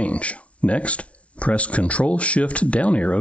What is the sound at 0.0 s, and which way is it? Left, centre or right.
Speech, left.